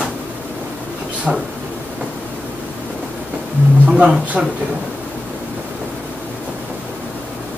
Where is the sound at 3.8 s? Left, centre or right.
Right.